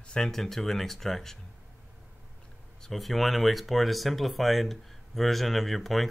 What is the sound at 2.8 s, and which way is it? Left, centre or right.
Speech, centre.